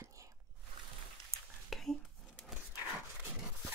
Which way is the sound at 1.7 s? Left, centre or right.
Centre.